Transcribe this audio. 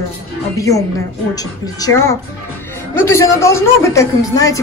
Объемное очень в плечах. Ну, то есть оно должно быть таким, знаете,